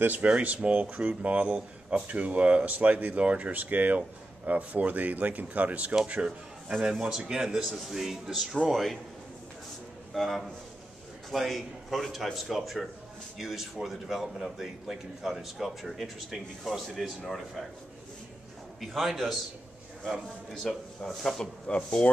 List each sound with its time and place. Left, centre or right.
0.0 s speech: right
6.8 s a man's voice: centre
10.1 s a man's voice: centre
18.8 s a man's voice: centre
20.7 s a man's voice: centre